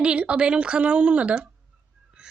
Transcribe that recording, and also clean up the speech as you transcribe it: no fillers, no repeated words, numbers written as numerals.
Değil, o benim kanalımın adı.